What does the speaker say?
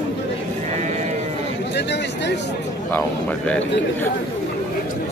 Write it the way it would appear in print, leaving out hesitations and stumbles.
اللهم بارك.